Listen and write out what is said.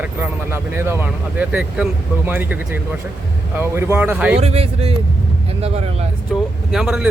ഡയറക്ടറാണ്, നല്ല അഭിനേതാവാണ്, അദ്ദേഹത്തെയൊക്കെ ബഹുമാനിക്കുകയൊക്കെ ചെയ്യുന്നത്. പക്ഷെ ഒരുപാട് ഹൈ സ്റ്റോറി ബേസ്ഡ് എന്താ പറയുക? ഞാൻ പറഞ്ഞില്ലേ.